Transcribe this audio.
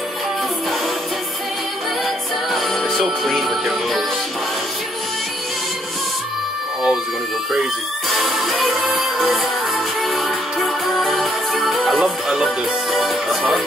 They're so clean with their moves. Oh, it's gonna go crazy. I love this.